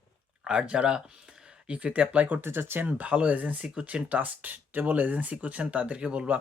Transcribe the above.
আর যারা ইউকেতে অ্যাপ্লাই করতে চাচ্ছেন, ভালো এজেন্সি খুঁজছেন, ট্রাস্টেবল এজেন্সি খুঁজছেন, তাদেরকে বলবো।